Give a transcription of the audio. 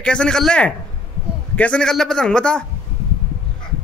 कैसे निकल रहे हैं, कैसे निकल रहे पतंग बता।